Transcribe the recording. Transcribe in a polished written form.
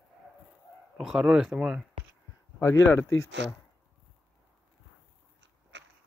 Los jarrones te molan. Aquí el artista.